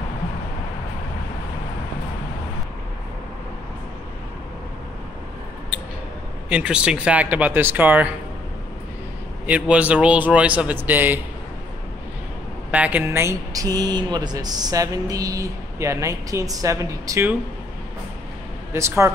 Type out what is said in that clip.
Interesting fact about this car, it was the Rolls Royce of its day. Back in 1972, this car